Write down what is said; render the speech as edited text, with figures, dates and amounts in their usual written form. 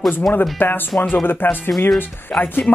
Was one of the best ones over the past few years. I keep